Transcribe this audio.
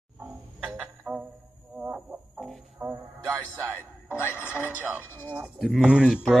Dark side, light this bitch up. The moon is bright.